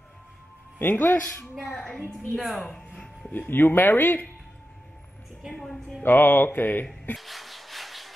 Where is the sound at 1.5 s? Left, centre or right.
Centre.